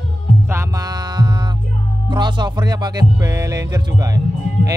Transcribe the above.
Sama crossovernya pakai Behringer juga ya.